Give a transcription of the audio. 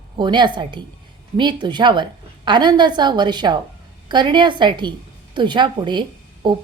होण्यासाठी, मी तुझ्यावर आनंदाचा वर्षाव करण्यासाठी तुझ्यापुढे.